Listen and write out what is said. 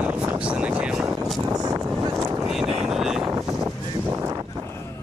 Focus in the camera. What are you doing today?